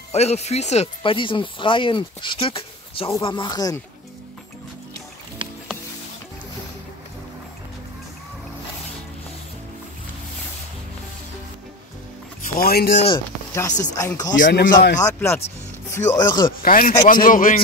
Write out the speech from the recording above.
Eure Füße bei diesem freien Stück sauber machen. Freunde, das ist ein kostenloser Parkplatz für eure Kein Sponsoring.